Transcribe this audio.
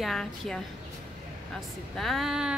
Aqui a cidade.